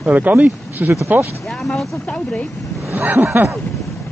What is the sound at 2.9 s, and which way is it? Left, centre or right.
Speech, right.